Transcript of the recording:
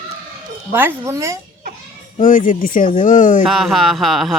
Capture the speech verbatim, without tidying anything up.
বাস বনে। ওই যে দিছে, ওই যে, ওই। হ্যাঁ হ্যাঁ হ্যাঁ হ্যাঁ।